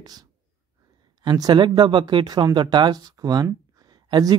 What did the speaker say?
And select the bucket from the task 1. As you